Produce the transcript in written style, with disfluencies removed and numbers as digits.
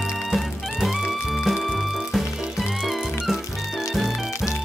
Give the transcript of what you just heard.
(no speech)